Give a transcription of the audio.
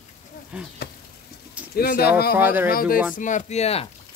You know that It's our father, how they everyone. Smart, yeah.